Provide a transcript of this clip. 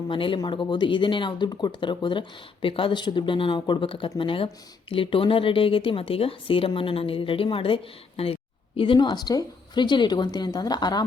ಮನೇಲಿ ಮಾಡ್ಕೋಬೋದು. ಇದನ್ನೇ ನಾವು ದುಡ್ಡು ಕೊಟ್ಟು ತರಕ್ಕೆ ಹೋದ್ರೆ ಬೇಕಾದಷ್ಟು ದುಡ್ಡನ್ನು ನಾವು ಕೊಡ್ಬೇಕಾಗತ್ತೆ ಮನ್ಯಾಗ. ಇಲ್ಲಿ ಟೋನರ್ ರೆಡಿ ಆಗೈತಿ. ಮತ್ತು ಈಗ ಸೀರಮನ್ನು ನಾನು ಇಲ್ಲಿ ರೆಡಿ ಮಾಡಿದೆ. ನಾನು ಇದನ್ನು ಅಷ್ಟೇ ಫ್ರಿಜ್ಜಲ್ಲಿ ಇಟ್ಕೊತೀನಿ ಅಂತಂದ್ರೆ ಆರಾಮ.